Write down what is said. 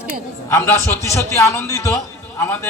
আমরা সত্যি সত্যি আনন্দিত। আমাদের।